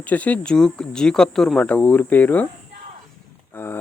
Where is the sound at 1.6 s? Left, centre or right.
Centre.